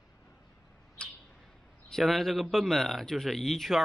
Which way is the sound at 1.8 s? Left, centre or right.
Centre.